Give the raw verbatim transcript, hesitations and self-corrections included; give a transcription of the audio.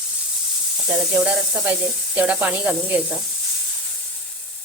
आपल्याला जेवढा रस्सा पाहिजे तेवढा पाणी घालून घ्यायचा.